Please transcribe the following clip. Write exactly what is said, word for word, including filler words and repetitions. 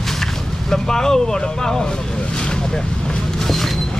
两百块有无？两百块。后壁。